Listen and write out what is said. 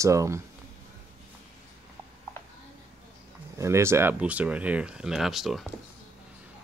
And there's the AppBooster right here in the App Store.